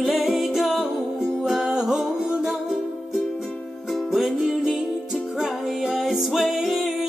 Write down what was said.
Let go, I hold on. When you need to cry, I swear.